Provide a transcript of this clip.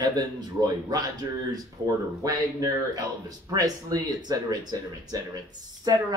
Evans, Roy Rogers, Porter Wagoner, Elvis Presley, etc., etc., etc., etc.